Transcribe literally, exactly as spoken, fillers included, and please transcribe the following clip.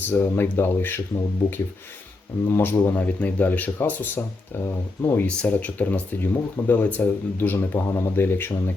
Найвдаліших ноутбуків, можливо, навіть найвдаліших Asus. Ну і серед чотирнадцятидюймових моделей це дуже непогана модель, якщо на